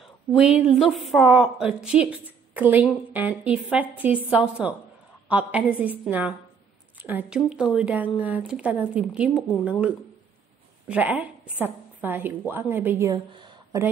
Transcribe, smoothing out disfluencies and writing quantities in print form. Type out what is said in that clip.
We look for a cheap, clean and effective source of energy now. Chúng ta đang tìm kiếm một nguồn năng lượng rẻ, sạch và hiệu quả ngay bây giờ.